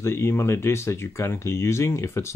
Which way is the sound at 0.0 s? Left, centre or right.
Left.